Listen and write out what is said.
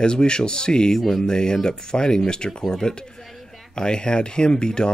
As we shall see when they end up fighting Mr. Corbett, I had him be